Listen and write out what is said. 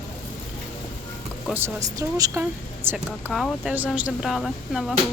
Кокосова стружка, це какао теж завжди брали на вагу.